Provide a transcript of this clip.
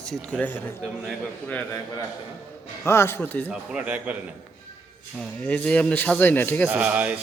শীত করে হ্যাঁ। তেমন একবার পুরোটা একবার আসে না। হ্যাঁ, আসবো তো এই যে। হ্যাঁ, পুরোটা একবারে নেন। হ্যাঁ, এই যে আপনি সাজাই না, ঠিক আছে। হ্যাঁ।